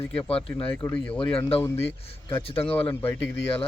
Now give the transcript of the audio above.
రాజకీయ పార్టీ నాయకుడు ఎవరి అండ ఉంది, ఖచ్చితంగా వాళ్ళని బయటికి తీయాలా.